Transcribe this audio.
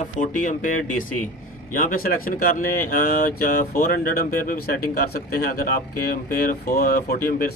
40 ampere DC यहाँ पे selection कर लें। 400 एम्पेयर पे भी सेटिंग कर सकते हैं अगर आपके एम्पेयर 40 एम्पेयर।